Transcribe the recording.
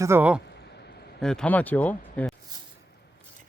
해서 예, 담았죠. 예.